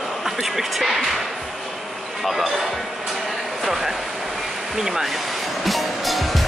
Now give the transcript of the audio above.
Abyśmy chcieli. Pada. Trochę. Minimalnie.